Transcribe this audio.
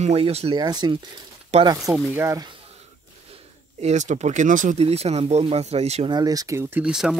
Ellos le hacen para fumigar esto, porque no se utilizan las bombas tradicionales que utilizamos.